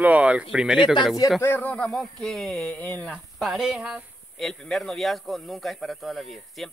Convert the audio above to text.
Al primerito que le gustó. ¿Qué tan cierto es, don Ramón, que en las parejas el primer noviazgo nunca es para toda la vida? Siempre.